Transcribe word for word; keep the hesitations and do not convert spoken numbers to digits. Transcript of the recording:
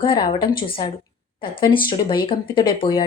రావటం చూశాడు. తత్వనిష్ఠుడు భయకంపితుడైపోయాడు.